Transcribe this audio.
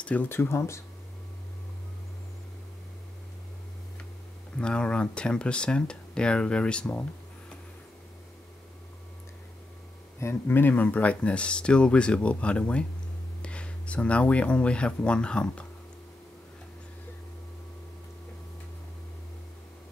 Still two humps. Now around 10%, they are very small. And minimum brightness still visible, by the way. So now we only have one hump.